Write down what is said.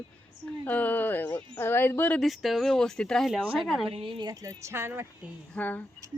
बरं दिसतं व्यवस्थित राहिल्यावर, हाय का नाही? घातलं छान वाटते. हा.